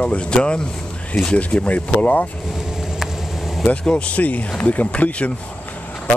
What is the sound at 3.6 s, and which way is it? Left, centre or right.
Speech, left.